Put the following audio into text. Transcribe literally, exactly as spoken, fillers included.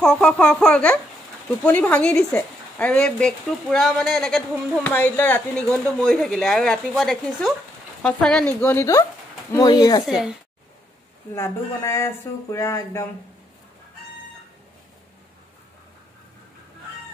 খৰ খৰ খৰ খৰকৈ টোপনি ভাঙি দিছে। আৰু এই বেগটো পূৰা মানে এনেকৈ ধুম ধুম মাৰি দিলে, ৰাতি নিগনিটো মৰি থাকিলে। আৰু ৰাতিপুৱা দেখিছোঁ সঁচাকৈ নিগনিটো মৰি আছে। লাডু বনাই আছোঁ পূৰা একদম।